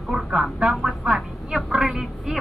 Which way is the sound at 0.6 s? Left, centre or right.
Right.